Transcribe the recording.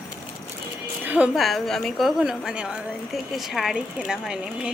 তো আমি কখনো মানে অনলাইন থেকে শাড়ি কেনা হয়নি।